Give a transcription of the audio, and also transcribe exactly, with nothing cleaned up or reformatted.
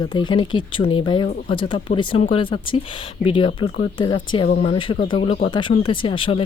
এখানে কিচ্ছু নেই ভাই, অযথা পরিশ্রম করে যাচ্ছি, ভিডিও আপলোড করতে যাচ্ছি এবং মানুষের কতগুলো কথা শুনতেছি আসলে।